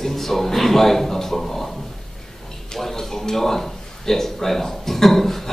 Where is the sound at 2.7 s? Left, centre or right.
Centre.